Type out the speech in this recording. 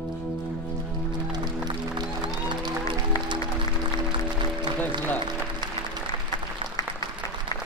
Well, thanks a lot.